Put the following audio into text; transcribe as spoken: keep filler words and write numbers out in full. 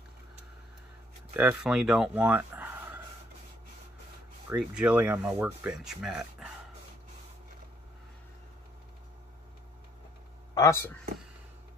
Definitely don't want grape jelly on my workbench mat. Awesome.